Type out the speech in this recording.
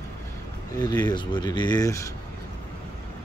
It is what it is.